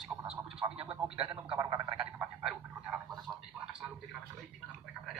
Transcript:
Shiko pun langsung membujuk suaminya buat mau pindah dan membuka warung ramen mereka di tempat yang baru. Menurutnya ramen buatan suaminya itu akan selalu menjadi ramen terbaik dimanapun mereka berada.